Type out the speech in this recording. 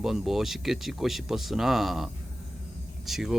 멋있게 찍고 싶었으나 지금.